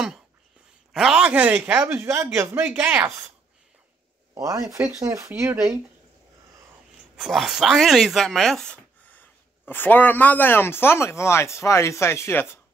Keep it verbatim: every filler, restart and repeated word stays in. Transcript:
Hell, I can't eat cabbage. That gives me gas. Well, I ain't fixing it for you to eat. I can't eat that mess. Flare up my damn stomach tonight if I eat that shit.